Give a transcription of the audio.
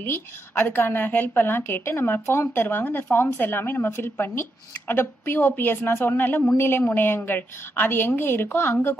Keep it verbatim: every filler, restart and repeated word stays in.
அதுக்கான ஹெல்ப் எல்லாம் கேட்டு நம்ம ஃபார்ம் தருவாங்க. அந்த ஃபார்ம்ஸ் எல்லாமே நம்ம ஃபில் பண்ணி அந்த பிஓபிஎஸ் நான் சொன்னேன்ல முன்னிலை முனையங்கள், அது எங்கே இருக்கோ அங்கே.